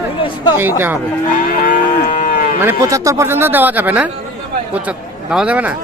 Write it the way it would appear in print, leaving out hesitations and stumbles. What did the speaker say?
এইটা হবে, মানে 75 পর্যন্ত দেওয়া যাবে না? 75 দেওয়া যাবে না?